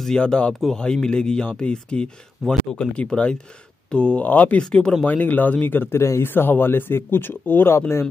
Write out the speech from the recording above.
ज़्यादा आपको हाई मिलेगी यहाँ पे इसकी वन टोकन की प्राइस। तो आप इसके ऊपर माइनिंग लाजमी करते रहें। इस हवाले से कुछ और आपने।